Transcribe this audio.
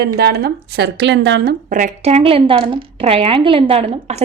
എന്താണെന്നും സർക്കിൾ എന്താണെന്നും റെക്റ്റാങ്കിൾ എന്താണെന്നും ട്രയാങ്കിൾ എന്താണെന്നും.